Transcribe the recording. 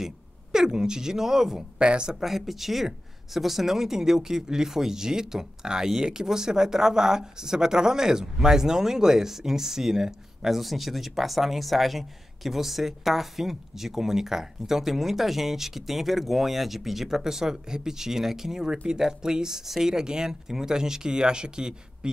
Pergunte de novo, peça para repetir. Se você não entendeu o que lhe foi dito, aí é que você vai travar. Você vai travar mesmo, mas não no inglês em si, né? Mas no sentido de passar a mensagem que você tá afim de comunicar. Então tem muita gente que tem vergonha de pedir para a pessoa repetir, né? "Can you repeat that, please? Say it again." Tem muita gente que acha que